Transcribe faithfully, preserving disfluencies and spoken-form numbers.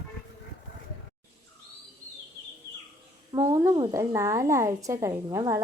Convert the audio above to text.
മൂന്ന് മുതൽ നാലാഴ്ച കഴിഞ്ഞ്.